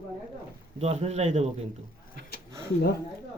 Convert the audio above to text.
10 minute রাই দেবো কিন্তু। না।